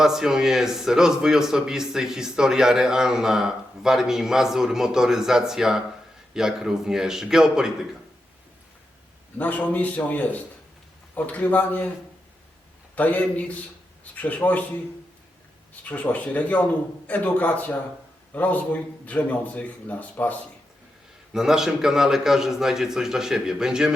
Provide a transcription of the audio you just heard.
Pasją jest rozwój osobisty, historia realna Warmii i Mazur, motoryzacja, jak również geopolityka. Naszą misją jest odkrywanie tajemnic z przeszłości regionu, edukacja, rozwój drzemiących w nas pasji. Na naszym kanale każdy znajdzie coś dla siebie. Będziemy